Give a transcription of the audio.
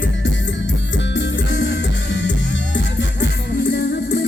นับ